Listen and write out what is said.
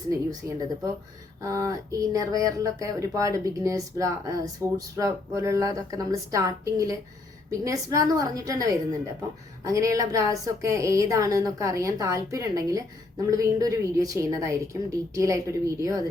Use ചെയ്യേണ്ടത്. ഇപ്പോൾ ഈ ഇന്നർ വെയറിലൊക്കെ ഒരുപാട് ബിഗിനേഴ്സ് ബ്രാ, സ്പോർട്സ് ബ്രാ പോലുള്ളതൊക്കെ നമ്മൾ സ്റ്റാർട്ടിങ്ങിൽ ബിഗിനേഴ്സ് ബ്രാ എന്ന് പറഞ്ഞിട്ട് തന്നെ വരുന്നുണ്ട്. അപ്പം അങ്ങനെയുള്ള ബ്രാസൊക്കെ ഏതാണ് എന്നൊക്കെ അറിയാൻ താല്പര്യം ഉണ്ടെങ്കിൽ നമ്മൾ വീണ്ടും ഒരു വീഡിയോ ചെയ്യുന്നതായിരിക്കും, ഡീറ്റെയിൽ ആയിട്ടൊരു വീഡിയോ.